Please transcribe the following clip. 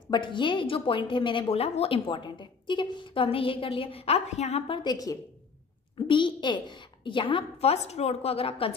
But ये जो point है मैंने बोला वो इंपॉर्टेंट है, ठीक है। तो हमने ये कर लिया। अब यहाँ पर देखिए BA, यहाँ फर्स्ट रोड को अगर आप